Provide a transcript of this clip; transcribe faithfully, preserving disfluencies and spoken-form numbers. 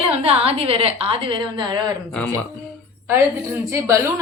வந்து ஆதி வேற ஆதி வேற வந்து அழ ஆரம்பிச்சிச்சு. ஆமா. அழுதுட்டு இருந்துச்சு பலூன்.